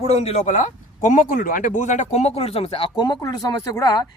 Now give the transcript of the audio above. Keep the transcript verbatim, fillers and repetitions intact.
కూడా ఉంది లోపల. కొమ్మకులుడు అంటే బూజు అంటే కొమ్మకులుడు సమస్య. ఆ కొమ్మకులుడు సమస్య కూడా.